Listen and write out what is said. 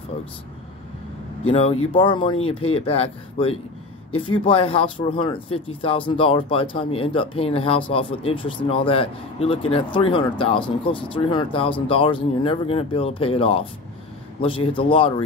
Folks. You know, you borrow money, you pay it back, but if you buy a house for $150,000, by the time you end up paying the house off with interest and all that, you're looking at $300,000, close to $300,000, and you're never going to be able to pay it off unless you hit the lottery.